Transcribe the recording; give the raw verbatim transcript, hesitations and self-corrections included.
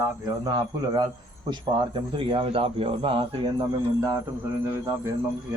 नमः. फुलघाल पुष्पार्चम श्रियामिताभ्यो नमः. श्रीयन्नामे मुन्दाटं सर्वेन्द्रविताभ्यो नमः.